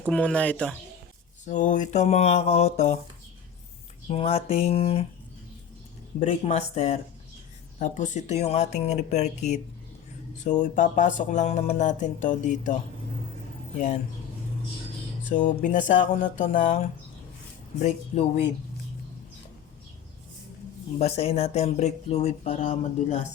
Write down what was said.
Ko muna ito. So ito mga ka-auto, yung ating brake master. Tapos ito yung ating repair kit. So ipapasok lang naman natin to dito. Yan. So binasa ko na to ng brake fluid. Basahin natin ang brake fluid para madulas.